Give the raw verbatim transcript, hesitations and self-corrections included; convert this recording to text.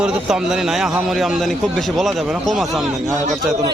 পর্যাপ্ত আমদানি নাই, আহামরি আমদানি খুব বেশি বলা যাবে না, কম আছে আমদানি আগের চাইতে।